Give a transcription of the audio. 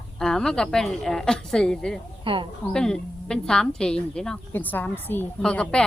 มันก็เป็น สี่ดิ ค่ะ เป็น 34 สิเนาะ เป็น 34 เขาก็แปล